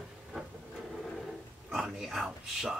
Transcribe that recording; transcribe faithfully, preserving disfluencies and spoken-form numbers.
on the outside.